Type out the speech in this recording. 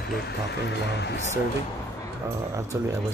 Talking while he's serving. Actually, I was